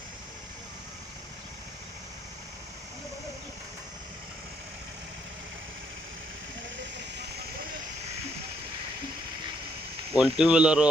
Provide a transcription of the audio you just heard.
ಒಂದು two wheeler.